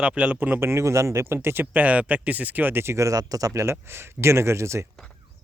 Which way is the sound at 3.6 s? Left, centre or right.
Right.